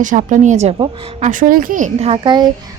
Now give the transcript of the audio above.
শাপলা নিয়ে যাব। আসলে কি ঢাকায়